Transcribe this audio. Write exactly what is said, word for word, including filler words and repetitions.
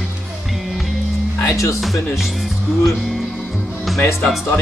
I just finished school, may start studying.